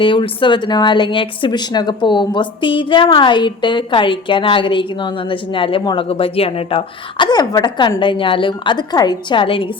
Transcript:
ഉത്സവത്തിനോ അല്ലെങ്കിൽ എക്സിബിഷനോ ഒക്കെ പോകുമ്പോൾ സ്ഥിരമായിട്ട് കഴിക്കാൻ ആഗ്രഹിക്കുന്ന ഒന്നെന്ന് വെച്ച് കഴിഞ്ഞാൽ മുളക് ബജിയാണ് കേട്ടോ. അത് എവിടെ കണ്ടു കഴിഞ്ഞാലും അത് കഴിച്ചാലേ എനിക്ക്.